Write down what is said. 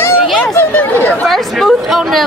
Yes, first booth on the